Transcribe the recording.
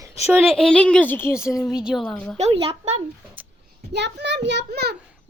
Şöyle elin gözüküyor senin videolarda. Yok, yapmam. Yapmam yapmam.